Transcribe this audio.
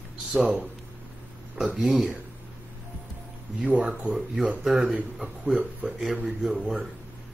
So, again, you are thoroughly equipped for every good work.